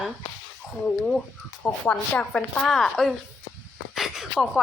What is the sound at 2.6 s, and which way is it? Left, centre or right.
Speech, centre.